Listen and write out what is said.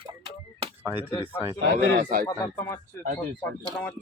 37, 37। হবে না, 37।